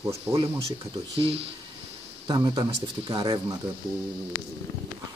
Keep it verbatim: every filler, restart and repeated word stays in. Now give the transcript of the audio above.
Πόλεμος, η κατοχή, τα μεταναστευτικά ρεύματα που